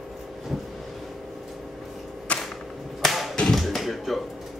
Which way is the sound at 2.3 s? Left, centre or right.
Left.